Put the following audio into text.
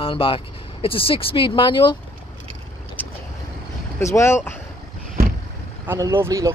And back. It's a 6-speed manual as well, and a lovely look.